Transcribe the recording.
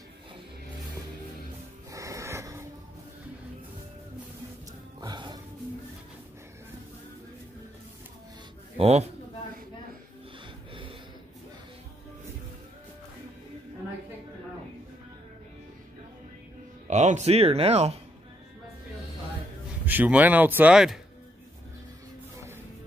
Oh. And I kicked them out. I don't see her now. She must be outside. She went outside.